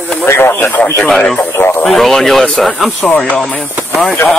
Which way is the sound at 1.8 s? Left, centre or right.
Centre.